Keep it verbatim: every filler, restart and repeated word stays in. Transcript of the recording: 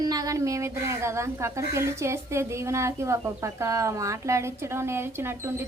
ఉన్నా కానీ మేమిద్దరమే కదా, ఇంక అక్కడికి వెళ్ళి చేస్తే దీవెనాకి ఒక పక్క మాట్లాడించడం నేర్చినట్టుండి.